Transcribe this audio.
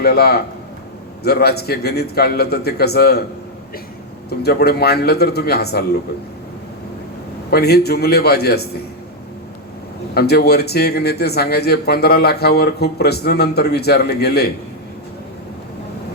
आपल्याला जर राजकीय गणित काढलं तर ते कसं तुमच्यापुढे मांडलं तर तुम्ही हसाल लोक. पण ही जुमलेबाजी असते. आमचे वरचे एक नेते सांगायचे, 15 लाखावर खूप प्रश्न नंतर विचारले गेले.